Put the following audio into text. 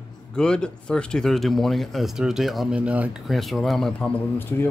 Good Thirsty Thursday morning. It's Thursday. I'm in Cranston, Rhode Island, my apartment living studio.